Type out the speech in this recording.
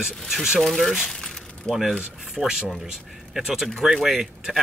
Two cylinders, one is four cylinders. And so it's a great way to